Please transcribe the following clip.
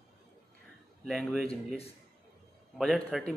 Language English. Budget 30.